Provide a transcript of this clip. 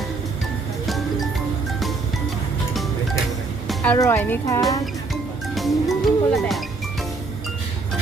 อร่อยไหมคะ คนละแบบ